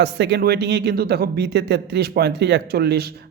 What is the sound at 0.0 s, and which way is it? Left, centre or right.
A man's voice, right.